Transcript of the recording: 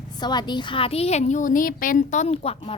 สวัสดีค่ะที่เห็นอยู่นี่เป็นต้นกวักม